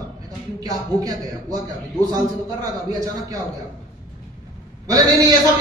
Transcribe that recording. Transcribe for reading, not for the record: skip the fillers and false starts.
मैं कहा क्यों, क्या हो क्या गया, हुआ क्या? अभी 2 साल से तो कर रहा था, अभी अचानक क्या हो गया? बोले नहीं नहीं, ये सब।